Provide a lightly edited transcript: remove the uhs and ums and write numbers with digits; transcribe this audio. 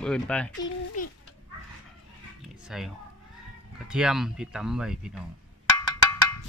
เอิ้นไป กินดิ นี่ใส่กระเทียมที่ตำไว้พี่น้อง